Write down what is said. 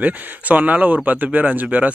So அதனால் ஒரு 10 பேர் 5 பேராக.